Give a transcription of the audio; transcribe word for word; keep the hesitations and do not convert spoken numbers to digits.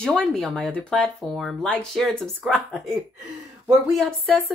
Join me on my other platform. Like, share, and subscribe, where we obsess.